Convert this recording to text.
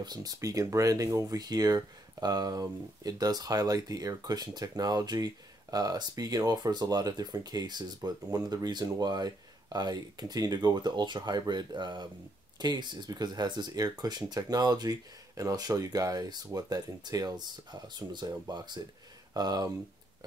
Have some Spigen branding over here. It does highlight the air cushion technology. Spigen offers a lot of different cases, but one of the reasons why I continue to go with the Ultra Hybrid case is because it has this air cushion technology, and I'll show you guys what that entails as soon as I unbox it.